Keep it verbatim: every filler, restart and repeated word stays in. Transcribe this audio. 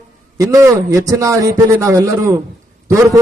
ಇನ್ನೂ ಹೆಚ್ಚಿನ ರೀತಿಯಲ್ಲಿ ನಾವೆಲ್ಲರೂ ತೋರ್ಪು.